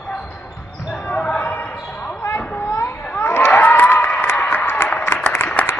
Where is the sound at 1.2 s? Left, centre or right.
Left.